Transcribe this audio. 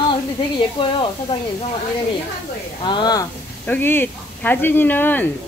근데 되게 예뻐요, 사장님 성함 이름이. 아, 여기 다진이는.